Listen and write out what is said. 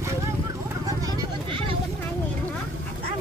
2.000 hả?